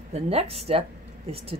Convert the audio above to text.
The next step is to